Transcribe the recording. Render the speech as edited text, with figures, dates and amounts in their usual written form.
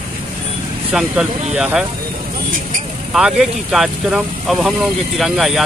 संकल्प लिया है। आगे की कार्यक्रम अब हम लोगों के तिरंगा यात्रा।